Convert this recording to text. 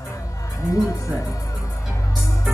Nejhůrce.